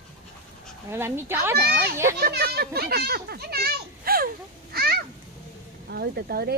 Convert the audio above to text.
Rồi làm như chó nữa vậy. Cái này. Ừ, từ từ đi.